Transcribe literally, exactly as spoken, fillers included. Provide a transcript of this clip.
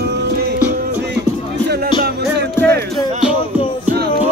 Sí, sí, y se la damos en tres, dos, uno.